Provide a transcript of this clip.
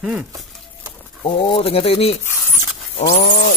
Oh, ternyata ini. Oh,